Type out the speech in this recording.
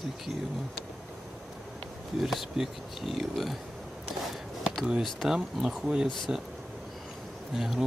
Такие вот перспективы. То есть там находится.